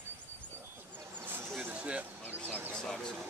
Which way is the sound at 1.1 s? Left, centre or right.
Right.